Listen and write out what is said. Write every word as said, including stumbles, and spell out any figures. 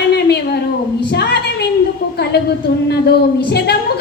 కారణమెవరో, విషాదం ఎందుకు కలుగుతున్నదో విశదముగా.